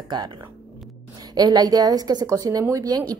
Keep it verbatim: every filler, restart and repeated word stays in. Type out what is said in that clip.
Sacarlo. Eh, la idea es que se cocine muy bien y